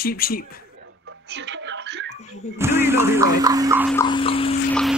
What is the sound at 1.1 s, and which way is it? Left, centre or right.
Music, right.